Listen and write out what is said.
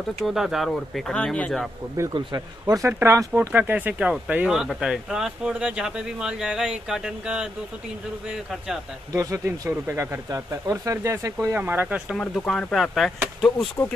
तो 14,000 और पे करने हैं मुझे आपको। बिल्कुल सर। और सर ट्रांसपोर्ट का कैसे क्या होता है ये और बताएं। ट्रांसपोर्ट का जहाँ पे भी माल जाएगा एक कार्टन का 200-300 रुपये का खर्चा आता है। 200-300 रुपये का खर्चा आता है। और सर जैसे कोई हमारा कस्टमर दुकान पे आता है तो उसको